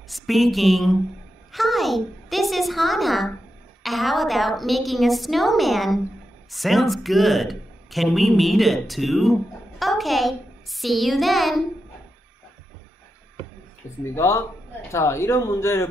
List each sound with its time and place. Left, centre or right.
0.1 s speech: centre
14.0 s speech: left